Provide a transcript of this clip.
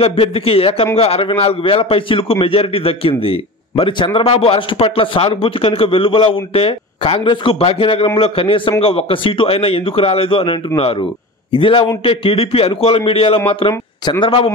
అభ్యర్థికి ఏకంగా 64,000 పైచీలకు మెజారిటీ దక్కింది. మరి చంద్రబాబు అరెస్టు పట్ల సానుభూతి కనుక వెలువలా ఉంటే కాంగ్రెస్ కు భాగ్యనగరంలో కనీసంగా ఒక్క సీటు అయినా ఎందుకు రాలేదు అని అంటున్నారు. ఇదిలా ఉంటే టీడీపీ అనుకూల మీడియాలో మాత్రం చంద్రబాబు